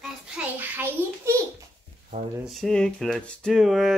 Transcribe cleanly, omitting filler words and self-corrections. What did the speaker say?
Let's play hide and seek. Hide and seek, let's do it.